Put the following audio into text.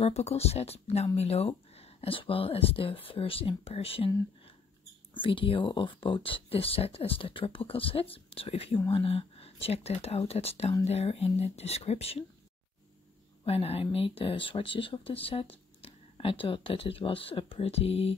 Tropical set down below, as well as the first impression video of both this set as the Tropical set. So if you wanna check that out, that's down there in the description. When I made the swatches of the set, I thought that it was a pretty